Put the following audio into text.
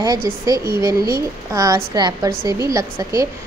है जिससे evenly scraper से भी लग सके।